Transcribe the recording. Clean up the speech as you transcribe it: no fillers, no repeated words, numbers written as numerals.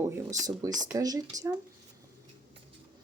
Особисте життя.